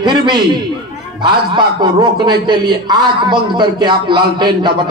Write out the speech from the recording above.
फिर भी भाजपा को रोकने के लिए आंख बंद करके आप लालटेन का बटन।